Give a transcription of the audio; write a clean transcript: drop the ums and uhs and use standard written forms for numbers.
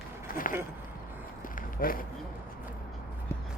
Wait.